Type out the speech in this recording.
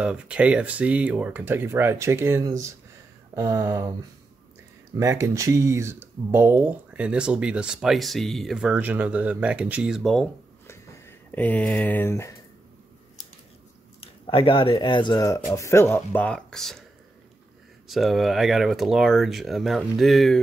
Of KFC or Kentucky Fried Chicken's mac and cheese bowl, and this will be the spicy version of the mac and cheese bowl. And I got it as a fill-up box. So I got it with the large Mountain Dew.